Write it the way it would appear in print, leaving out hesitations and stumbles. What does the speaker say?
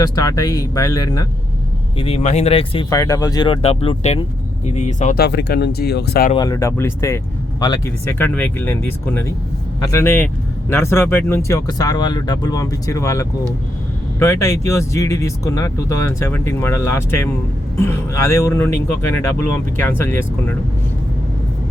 Start అయ్యి బయలుదేరిన. ఇది మహీంద్రా XUV 500 W10. ఇది సౌత్ ఆఫ్రికా నుంచి ఒకసారి వాళ్ళు డబ్బులు ఇస్తే వాళ్ళకి ఇది సెకండ్ వెహికల్ నేను తీసుకున్నది. అట్లనే నరసరావుపేట నుంచి ఒకసారి వాళ్ళు డబ్బులు పంపించారు, వాళ్ళకు టొయోటా ఎటియోస్ జీడీ తీసుకున్న 2017 model. Last time అదే ఊరు నుండి ఇంకొక డబ్బులు పంపి క్యాన్సిల్ చేసుకున్నాడు.